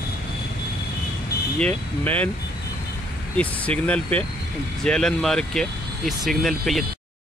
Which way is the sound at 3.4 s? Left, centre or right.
Centre.